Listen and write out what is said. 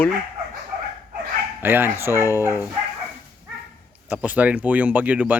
Ayan, so tapos na rin po yung bagyo, diba?